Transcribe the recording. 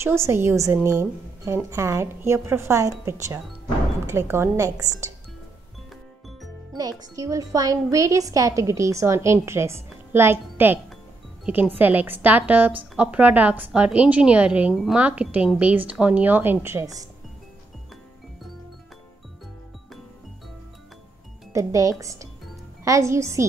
Choose a username and add your profile picture and click on Next. Next, you will find various categories on interest like tech. You can select startups or products or engineering, marketing based on your interest. The next, as you see,